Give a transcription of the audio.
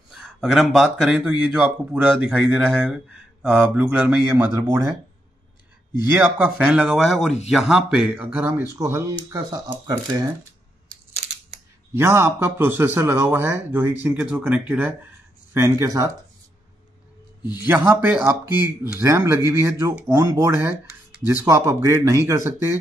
अगर हम बात करें तो ये जो आपको पूरा दिखाई दे रहा है ब्लू कलर में, ये मदरबोर्ड है, ये आपका फैन लगा हुआ है। और यहाँ पे अगर हम इसको हल्का सा अप करते हैं, यहाँ आपका प्रोसेसर लगा हुआ है जो हीट सिंक के थ्रू कनेक्टेड है फैन के साथ। यहाँ पे आपकी रैम लगी हुई है जो ऑन बोर्ड है, जिसको आप अपग्रेड नहीं कर सकते।